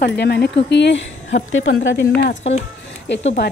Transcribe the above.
कर लिया मैंने, क्योंकि ये हफ्ते 15 दिन में आजकल एक तो बारिश।